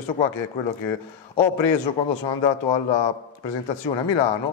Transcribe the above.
Questo qua che è quello che ho preso quando sono andato alla presentazione a Milano.